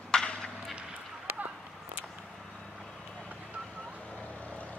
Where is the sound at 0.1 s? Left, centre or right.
Centre.